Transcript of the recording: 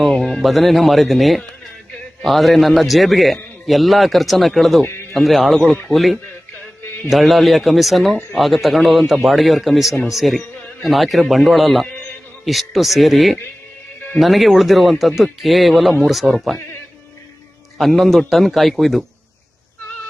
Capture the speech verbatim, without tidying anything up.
ಬದನೆನ ಮಾರಿದ್ದೀನಿ. ಆದರೆ ನನ್ನ ಜೇಬಿಗೆ ಎಲ್ಲ ಖರ್ಚನ್ನ ಕಳೆದು, ಅಂದರೆ ಆಳುಗಳ ಕೂಲಿ, ದಳ್ಳಾಳಿಯ ಕಮಿಷನ್ನು, ಆಗ ತಗೊಂಡೋದಂಥ ಬಾಡಿಗೆಯವ್ರ ಕಮಿಷನ್ನು ಸೇರಿ, ನಾನು ಹಾಕಿರೋ ಬಂಡವಾಳ ಅಲ್ಲ, ಇಷ್ಟು ಸೇರಿ ನನಗೆ ಉಳಿದಿರುವಂಥದ್ದು ಕೇವಲ ಮೂರು ಸಾವಿರ ರೂಪಾಯಿ. ಹನ್ನೊಂದು ಟನ್ ಕಾಯಿ ಕುಯ್ದು.